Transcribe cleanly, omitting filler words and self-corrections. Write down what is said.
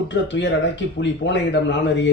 உற்ற துயர் அடக்கி புலி போன இடம் நான் அறியேன்.